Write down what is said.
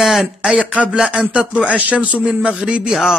أي قبل أن تطلع الشمس من مغربها.